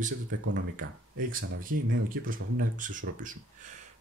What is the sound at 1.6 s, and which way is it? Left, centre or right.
Speech, right.